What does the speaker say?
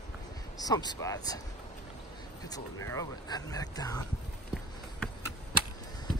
Some spots. It's a little narrow, but heading back down.